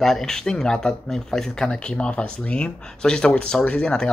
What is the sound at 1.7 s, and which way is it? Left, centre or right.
Speech, left.